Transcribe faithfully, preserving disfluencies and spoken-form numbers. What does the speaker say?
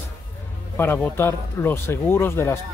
Para botar los seguros de las